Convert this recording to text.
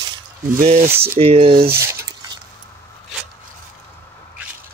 This is